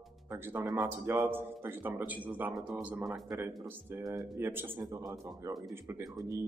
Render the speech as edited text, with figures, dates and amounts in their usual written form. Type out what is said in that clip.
takže tam nemá co dělat, takže tam radši zase dáme toho Zemana, který prostě je přesně tohleto, jo, i když blbě chodí.